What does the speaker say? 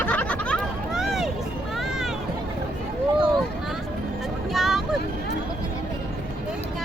Ay, smile! Woo! Ang yaman.